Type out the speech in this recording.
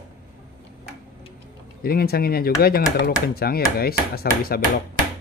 Jadi ngencanginnya juga jangan terlalu kencang ya guys, asal bisa belok.